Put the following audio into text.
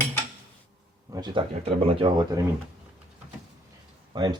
Значить так, як треба натягувати ремінь. Маємо.